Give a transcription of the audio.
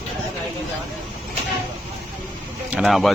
અને આ બાજુ.